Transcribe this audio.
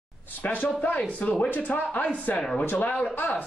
Special thanks to the Wichita Ice Center, which allowed us